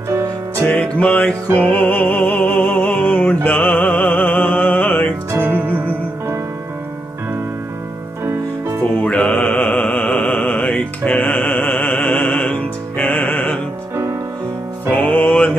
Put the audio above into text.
Take my whole life too, for I can't help falling.